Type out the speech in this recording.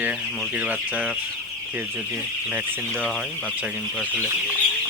মুরগির বাচ্চাকে যদি ভ্যাকসিন দেওয়া হয়, বাচ্চা কিন্তু আসলে।